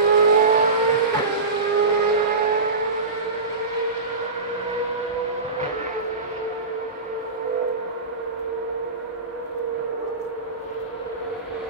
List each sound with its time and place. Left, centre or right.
0.1 s vehicle: right